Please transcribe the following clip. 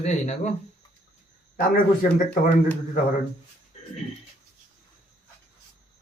দেই না গো। আপনি খুশি, আমি দেখতে পারেন, দিতে পারেন।